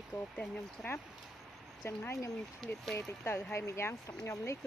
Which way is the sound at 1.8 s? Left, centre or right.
Left.